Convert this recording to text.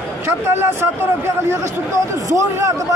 Kaptarlar Sattorovga qilib yig'ishtirdi, zo'rlarni.